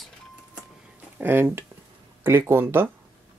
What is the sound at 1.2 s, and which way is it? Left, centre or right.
Speech, right.